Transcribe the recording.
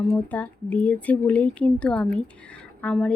ক্ষমতা দিয়েছে বলেই কিন্তু আমি আমার।